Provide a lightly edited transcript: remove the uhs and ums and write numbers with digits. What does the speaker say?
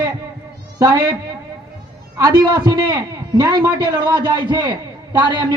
સાહેબ, આદિવાસીને ન્યાય માટે લડવા જાય છે ત્યારે એમની.